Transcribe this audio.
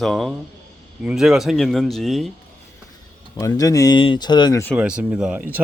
문제가 생겼는지 완전히 찾아낼 수가 있습니다. 이 차.